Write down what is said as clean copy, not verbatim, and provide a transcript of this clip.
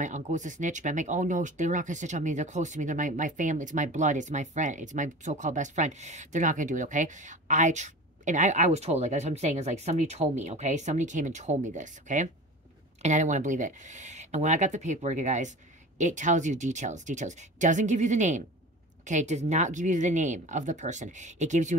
My uncle was a snitch, but I'm like, oh no, they're not going to snitch on me. They're close to me. They're my family. It's my blood. It's my friend. It's my so-called best friend. They're not going to do it, okay? I was told, like, that's what I'm saying is, like, somebody told me, okay? Somebody came and told me this, okay? And I didn't want to believe it. And when I got the paperwork, you guys, it tells you details, details. Doesn't give you the name, okay? It does not give you the name of the person. It gives you